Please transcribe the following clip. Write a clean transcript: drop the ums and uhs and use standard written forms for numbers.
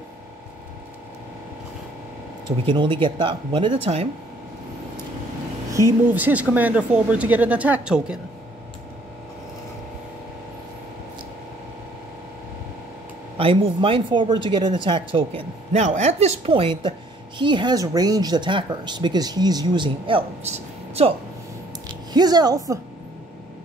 So we can only get that one at a time. He moves his commander forward to get an attack token. I move mine forward to get an attack token. Now, at this point, he has ranged attackers because he's using elves. So, his elf